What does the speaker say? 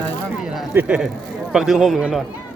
ฟังถึงโฮมเหมือนกันเนาะ